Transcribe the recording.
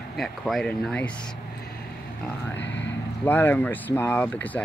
Got quite a nice, a lot of them are small because I